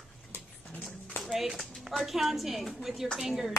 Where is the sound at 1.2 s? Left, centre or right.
Centre.